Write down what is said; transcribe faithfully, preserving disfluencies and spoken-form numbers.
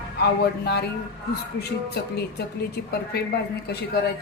आवडणारी खुसखुशीत चकली. चकलीची परफेक्ट भाजणी कशी करायची?